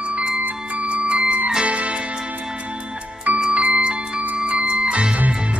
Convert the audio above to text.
(no speech)